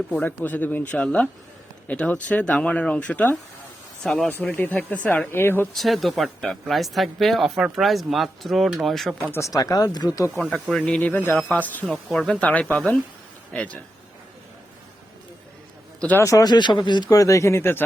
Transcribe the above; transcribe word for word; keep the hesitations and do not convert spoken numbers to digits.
Product পৌঁছে দেবো ইনশাআল্লাহ। এটা হচ্ছে দামানের অংশটা, সালোয়ার সলিটি থাকতেছে, আর এ হচ্ছে দোপাট্টা। প্রাইস থাকবে অফার প্রাইস মাত্র নয়শো পঞ্চাশ টাকা। দ্রুত কন্ট্যাক্ট করে নিয়ে নেবেন, যারা ফার্স্ট নক করবেন তারাই পাবেন। এই যে, তো যারা সরাসরি শপে ভিজিট করে দেখে নিতে চান।